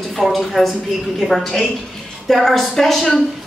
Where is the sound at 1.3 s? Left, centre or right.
Centre.